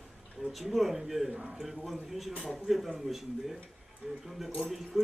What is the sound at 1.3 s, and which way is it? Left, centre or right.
Speech, centre.